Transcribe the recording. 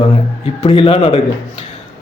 இப்படியெல்லாம் நடக்கும்.